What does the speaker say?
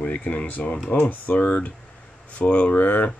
Awakening Zone. Oh, third foil rare.